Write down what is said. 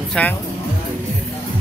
Sáng.